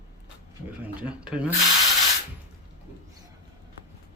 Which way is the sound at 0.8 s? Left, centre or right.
Centre.